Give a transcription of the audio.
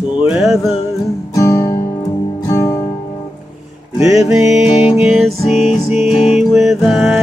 Forever. Living is easy with